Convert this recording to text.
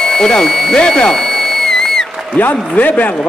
Oder Weber. Jan Weber.